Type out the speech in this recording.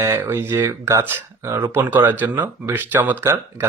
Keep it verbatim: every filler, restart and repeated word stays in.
ওই যে গাছ রোপণ করার জন্য বেশ চমৎকার।